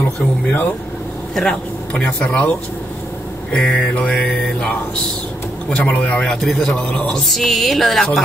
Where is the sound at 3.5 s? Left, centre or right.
Centre.